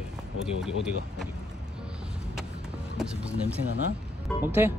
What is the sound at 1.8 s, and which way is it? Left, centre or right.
Vehicle, centre.